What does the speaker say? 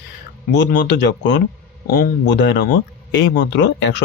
বুধ মন্ত্র জপ করুন। ওং বুধায় নমঃ। এই মন্ত্র 100।